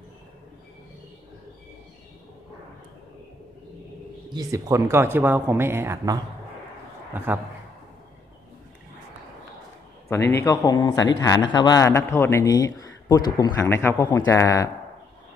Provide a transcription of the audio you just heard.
20 คนก็คิดว่าคงไม่แออัดเนาะ นะครับ ส่วนในนี้ก็คงสันนิษฐานนะครับว่านักโทษในนี้ผู้ถูกคุมขังนะครับ ก็คงจะ